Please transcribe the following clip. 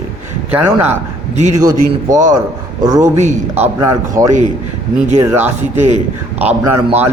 কেননা দীর্ঘদিন পর রবি আপনার ঘরে নিজের রাশিতে আপনার।